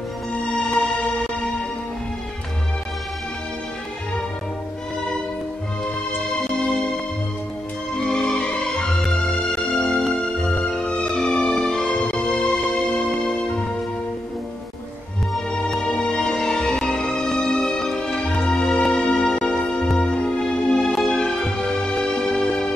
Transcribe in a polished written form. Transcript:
(no speech)